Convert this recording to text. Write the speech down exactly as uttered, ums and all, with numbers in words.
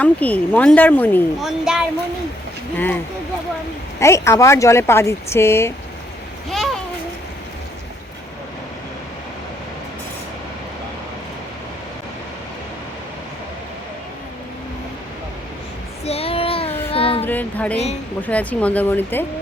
নাম কি? মন্দারমণি। মন্দারমণি। হ্যাঁ। এই আবার জলে পা দিচ্ছে। হ্যাঁ। সমুদ্রের ধারে বসে আছি মন্দারমণিতে।